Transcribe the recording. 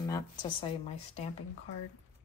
I meant to say my stamping card.